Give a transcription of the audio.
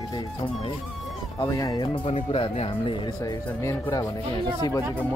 छौँ है। अब यहाँ हेर्नुपर्ने कुराहरूले हामीले हेरिसकेको छ। मेन कुरा भनेको यहाँको शिवजीको।